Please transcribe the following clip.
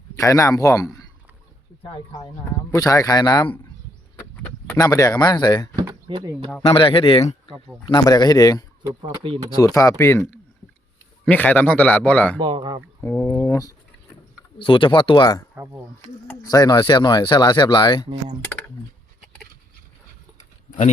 ขายน้ำพร้อม ผู้ชายขายน้ำ ผู้ชายขายน้ำ น้ำปลาแดกกันมาใส่ เฮ็ดเองครับ น้ำปลาแดกเฮ็ดเอง ครับผม น้ำปลาแดกก็เฮ็ดเอง สูตรฟ้าปีนครับ สูตรฟ้าปิ้น มีขายตามท้องตลาดบ่ล่ะ บ่ครับ โอ้ สูตรเฉพาะตัว ครับผม ใส่หน่อยแซ่บหน่อย ใส่หลายแซ่บหลาย แม่น อันน